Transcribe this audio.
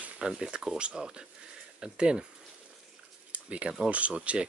And it goes out. And then we can also check.